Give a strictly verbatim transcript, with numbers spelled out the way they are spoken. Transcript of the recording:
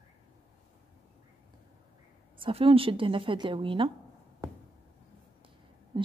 صافي ونشد هنا في هاد العوينة.